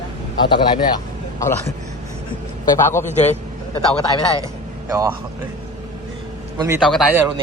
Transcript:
เอาเต่ากระต่ายไม่ได้เหรอ เอาเหรอ ไฟฟ้าครบเฉยๆแต่เต่ากระต่ายไม่ได้อ๋อ มันมีเต่ากระต่ายด้วยรุ่นนี้